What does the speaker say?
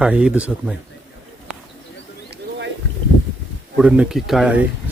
काहीही दिसत नाही. पुढे नक्की काय आहे?